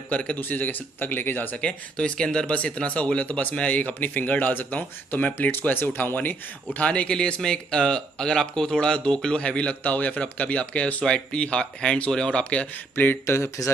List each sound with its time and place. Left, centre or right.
0.1 s speech: left
0.4 s speech: left
1.6 s speech: centre; by 6.1 s left
6.1 s speech: left
6.9 s speech: centre
12.9 s speech: left